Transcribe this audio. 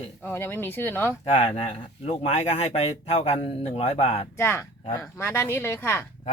อ๋อยังไม่มีชื่อเนาะ ก็นะลูกไม้ก็ให้ไปเท่ากัน100 บาท จ้า ครับ อ่ะมาด้านนี้เลยค่ะ